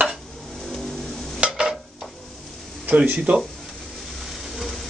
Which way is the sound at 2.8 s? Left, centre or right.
Right.